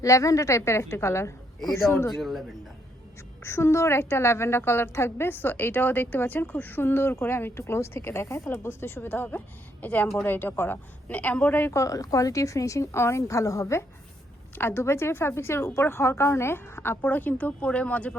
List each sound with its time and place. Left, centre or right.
0.0 s a woman's voice: left
2.1 s a man's voice: centre
3.4 s a woman's voice: left; by 18.2 s centre